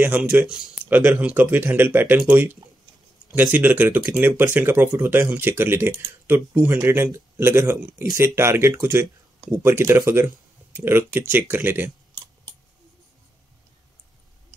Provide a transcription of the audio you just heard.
हम जो है अगर हम cup with handle pattern को ही कंसीडर करें तो कितने परसेंट का प्रॉफिट होता है हम चेक कर लेते हैं। तो 200 अगर हम इसे टारगेट को जो है ऊपर की तरफ अगर रख के चेक कर लेते हैं।